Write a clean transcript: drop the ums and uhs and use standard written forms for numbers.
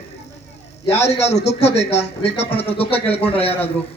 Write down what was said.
ಯಾರಿಗಾದ್ರೂ ದುಃಖ ಬೇಕಾ? ವೆಂಕಪ್ಪನ ಹತ್ರ ದುಃಖ ಕೇಳ್ಕೊಂಡ್ರ ಯಾರಾದ್ರೂ?